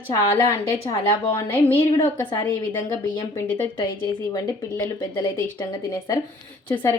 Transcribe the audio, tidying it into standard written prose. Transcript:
చాలా అంటే చాలా బాగున్నాయి. మీరు కూడా ఒక్కసారి ఈ విధంగా బియ్యం పిండితో ట్రై చేసి ఇవ్వండి. పిల్లలు పెద్దలు అయితే ఇష్టంగా తినేస్తారు. చూసారు.